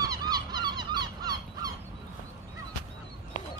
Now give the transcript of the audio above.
(no speech)